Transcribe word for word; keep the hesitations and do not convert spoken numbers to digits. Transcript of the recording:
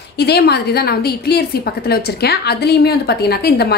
இதே மாதிரி தான் நான் வந்து இட்லி அரிசி பக்கத்தில் வச்சிருக்கேன். அதுலேயுமே வந்து பார்த்தீங்கன்னாக்கா இந்த மாதிரி.